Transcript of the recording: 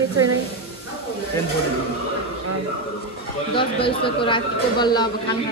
छैन। 10 बजिसक्यो रातिको, बल्ल अब खाना।